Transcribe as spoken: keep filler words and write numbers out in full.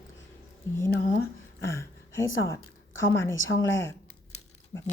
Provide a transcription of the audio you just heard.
อย่างนี้เนาะอ่ะให้สอดเข้ามาในช่องแรก แบบ